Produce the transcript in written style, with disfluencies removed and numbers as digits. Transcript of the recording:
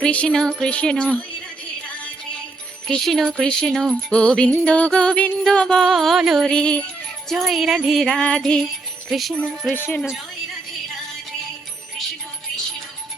কৃষ্ণ কৃষ্ণ কৃষ্ণ কৃষ্ণ গোবিন্দ গোবিন্দ বল রে, জয় রাধে রাধে কৃষ্ণ কৃষ্ণ।